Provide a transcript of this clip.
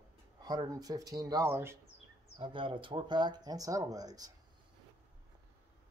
$115. I've got a tour pack and saddlebags.